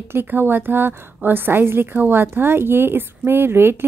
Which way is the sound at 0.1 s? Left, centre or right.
Right.